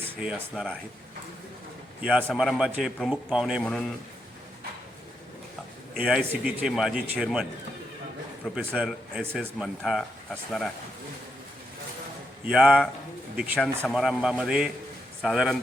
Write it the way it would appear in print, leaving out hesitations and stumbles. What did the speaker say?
हे असणार आहेत. या समारंभाचे प्रमुख पाहुणे म्हणून AICTचे माजी chairman professor SS. Mantha असणार आहे. या दीक्षांत समारंभामध्ये साधारण.